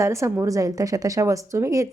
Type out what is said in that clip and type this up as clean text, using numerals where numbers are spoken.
समोर जाईल तशा तशा वस्तू मी घेत.